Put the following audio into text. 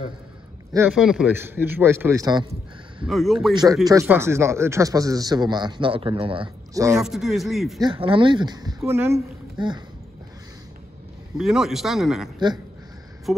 Yeah, phone the police. You just waste police time. No, you're wasting people's time. Trespass is not. Trespass is a civil matter, not a criminal matter. So, all you have to do is leave. Yeah, and I'm leaving. Go on then. Yeah. But you're not, you're standing there. Yeah.